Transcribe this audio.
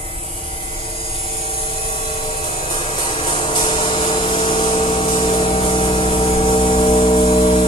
(no speech)